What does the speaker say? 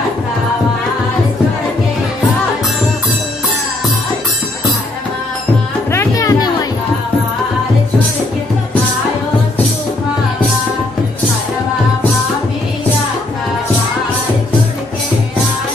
रट आने।